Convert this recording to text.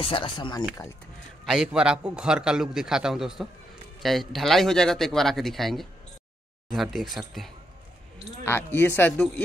सारा सामान निकालते हैं। एक बार आपको घर का लुक दिखाता हूँ दोस्तों, चाहे ढलाई हो जाएगा तो एक बार आके दिखाएंगे। इधर देख सकते हैं, ये शायद।